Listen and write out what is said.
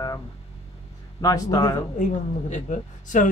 Nice style. Even look at the so.